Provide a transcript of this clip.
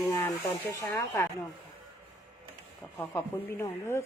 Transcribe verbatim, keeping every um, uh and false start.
งามๆตอนเช้าๆค่ะพี่น้องค่ะ ก็ขอขอบคุณพี่น้องเด้อ